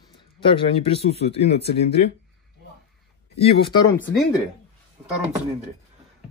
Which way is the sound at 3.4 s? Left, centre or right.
Centre.